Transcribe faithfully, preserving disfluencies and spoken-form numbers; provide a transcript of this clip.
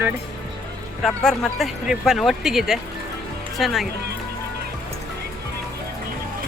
ನೋಡಿ, ರಬ್ಬರ್ ಮತ್ತೆ ರಿಬ್ಬನ್ ಒಟ್ಟಿಗಿದೆ, ಚೆನ್ನಾಗಿದೆ.